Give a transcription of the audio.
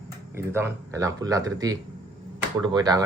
இதுதான் எல்லாம் ஃபுல்லாக திருத்தி கூட்டு போயிட்டாங்க.